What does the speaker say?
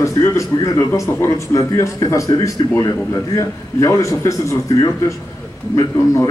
Δραστηριότητες που γίνονται εδώ στον χώρο της πλατείας και θα στερήσει την πόλη από πλατεία για όλες αυτές τις δραστηριότητες με τον ωραίο.